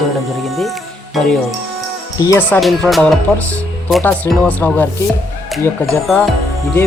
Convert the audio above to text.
చేయడం జరిగింది. మరియు TSR infra developers Thota Srinivasarao గారికి ఈ యొక్క జత ఇదే.